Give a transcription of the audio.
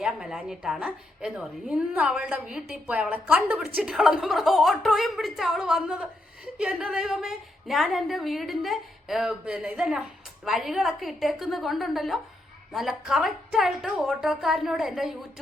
മേലാഞ്ഞിട്ടാണ് എന്ന് പറഞ്ഞു. ഇന്ന് അവളുടെ വീട്ടിൽ പോയി അവളെ കണ്ടുപിടിച്ചിട്ടാണെന്ന് പറഞ്ഞ ഓട്ടോയും പിടിച്ച് അവൾ വന്നത്. എന്റെ ദൈവമേ, ഞാൻ എന്റെ വീടിന്റെ പിന്നെ ഇതന്നെ വഴികളൊക്കെ ഇട്ടേക്കുന്നത് കൊണ്ടുണ്ടല്ലോ നല്ല കറക്റ്റായിട്ട് ഓട്ടോക്കാരനോട് എന്റെ യൂട്യൂബ്.